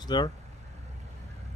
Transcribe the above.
There.